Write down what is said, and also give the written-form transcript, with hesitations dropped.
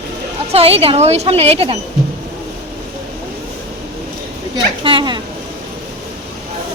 আচ্ছা, এই দেন, ওই সামনে এইটা দেন। হ্যাঁ হ্যাঁ।